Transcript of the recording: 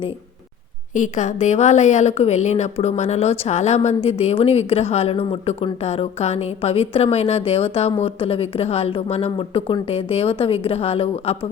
ఇక దేవాలయాలకు వెళ్ళినప్పుడు మనలో చాలామంది దేవుని విగ్రహాలను ముట్టుకుంటారు. కానీ పవిత్రమైన దేవతామూర్తుల విగ్రహాలను మనం ముట్టుకుంటే దేవత విగ్రహాలు.